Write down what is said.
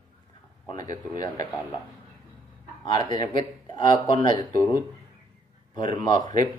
Kon aja turu sampai kalah. Artinya kon aja turu bar maghrib.